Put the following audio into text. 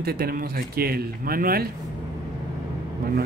Tenemos aquí el manual.